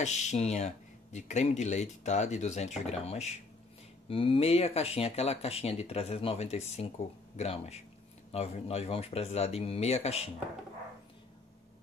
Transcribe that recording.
Caixinha de creme de leite, tá? De 200 gramas. Meia caixinha, aquela caixinha de 395 gramas. Nós vamos precisar de meia caixinha.